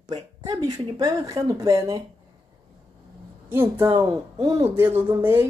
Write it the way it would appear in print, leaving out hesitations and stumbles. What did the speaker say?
Pé. É bicho de pé, vai ficar no pé, né? Então, um no dedo do meio.